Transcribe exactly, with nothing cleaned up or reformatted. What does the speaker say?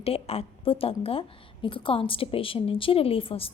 అద్భుతంగా మీకు కాన్స్టిపేషన్ నుంచి రిలీఫ్ వస్తుంది.